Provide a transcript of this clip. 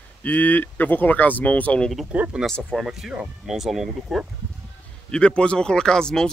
E eu vou colocar as mãos ao longo do corpo, nessa forma aqui, ó, mãos ao longo do corpo. E depois eu vou colocar as mãos